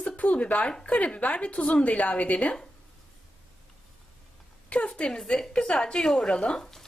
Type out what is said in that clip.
Pul biber, karabiber ve tuzunu da ilave edelim. Köftemizi güzelce yoğuralım.